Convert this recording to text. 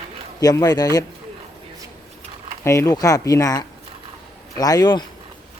เตรียมไว้ถ้าเฮ็ด ให้ลูกค้าปีหน้า หลายอยู่